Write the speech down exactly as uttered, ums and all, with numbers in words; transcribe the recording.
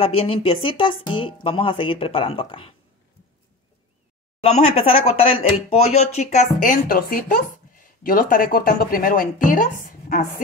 Bien limpiecitas y vamos a seguir preparando acá. Vamos a empezar a cortar el, el pollo, chicas, en trocitos. Yo lo estaré cortando primero en tiras, así.